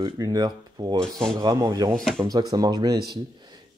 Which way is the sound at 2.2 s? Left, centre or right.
Centre.